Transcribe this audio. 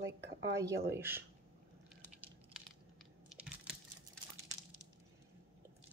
Like yellowish.